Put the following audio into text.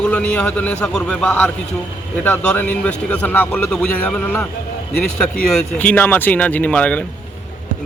ওগুলো নিয়ে হয়তো নেশা করবে বা আর কিছু। এটা ধরেন ইনভেস্টিগেশন না করলে তো বোঝা যাবে না না জিনিসটা কি হয়েছে। কি নাম আছে ইনা যিনি মারা গেলেন?